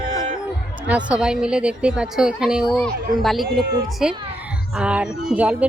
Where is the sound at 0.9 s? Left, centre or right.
Centre.